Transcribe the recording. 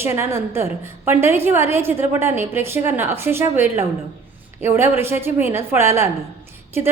नंतर पंढरीची वारी या चित्रपटाने प्रेक्षकांना अक्षरशः वेड लावलं. एवढ्या वर्षाची मेहनत फळाला आली.